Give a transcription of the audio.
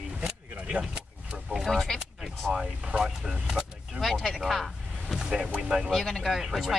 Yeah, that'd be a good idea. Just looking for a bull market Can we tramping to get boots? high prices, but they do want to Won't take the know car. that when they list You're going to go, which way?